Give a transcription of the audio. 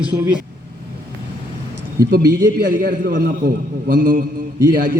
Soviet. ഇപ്പൊ BJP അധികാരത്തിൽ വന്നു ഈ രാജ്യ.